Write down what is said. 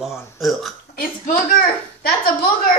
Lawn. Ugh. It's booger. That's a booger.